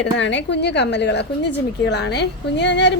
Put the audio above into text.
വരുന്നതാണ് കുഞ്ഞു കമ്മലുകളാണ്, കുഞ്ഞു ജിമിക്കുകളാണ്. കുഞ്ഞു പറഞ്ഞാൽ ഒരു